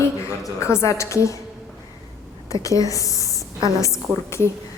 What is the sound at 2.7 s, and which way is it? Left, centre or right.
Speech, left.